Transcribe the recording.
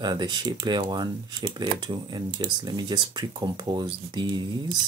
the shape layer 1, shape layer 2, and just let me just precompose these.